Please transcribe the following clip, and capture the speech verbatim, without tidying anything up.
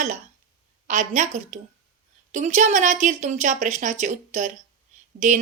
आज्ञा करतो, तुमच्या मनातील तुमच्या प्रश्नाचे उत्तर.